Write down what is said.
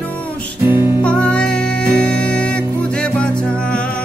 মানুষ পায় খুঁজে বাঁচা।